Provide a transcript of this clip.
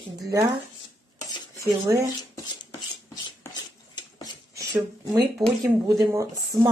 Для філе, що ми потім будемо смажити.